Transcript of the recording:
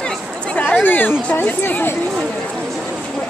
Exciting. Thank you for being here.